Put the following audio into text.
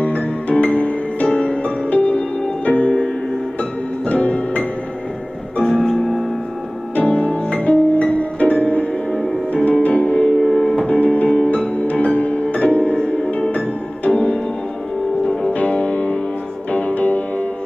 (no speech)